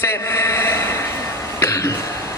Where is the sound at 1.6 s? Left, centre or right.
Left.